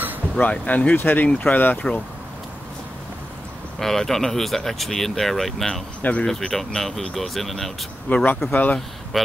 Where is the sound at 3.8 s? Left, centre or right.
Centre.